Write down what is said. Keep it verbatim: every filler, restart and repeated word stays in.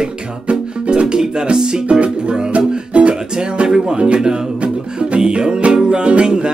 Cup. Don't keep that a secret, bro. You've gotta tell everyone you know. The only running that.